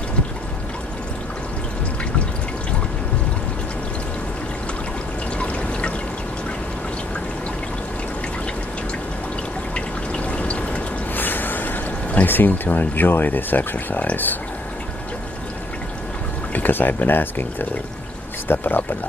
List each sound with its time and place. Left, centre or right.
5.4 s pour: left
9.8 s water: left
11.1 s a sound: left
12.3 s speech: left
16.5 s speech: left